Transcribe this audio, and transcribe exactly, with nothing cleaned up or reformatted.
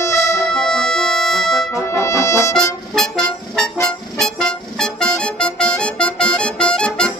(no speech)